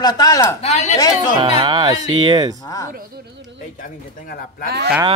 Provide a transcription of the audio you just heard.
Aplatala. Dale, eso. Ajá, así es. Ajá. Duro, duro, duro, duro. Ey, alguien que tenga la plata.